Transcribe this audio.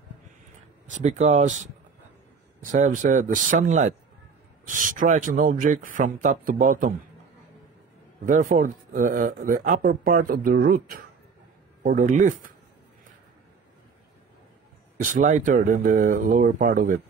It's because, as I have said, the sunlight strikes an object from top to bottom. Therefore, the upper part of the root or the leaf is lighter than the lower part of it.